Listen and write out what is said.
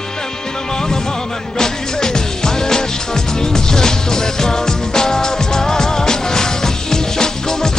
Արար աշխարհ ինչ ժպտում է խանդավառ, ինչ ազգումը։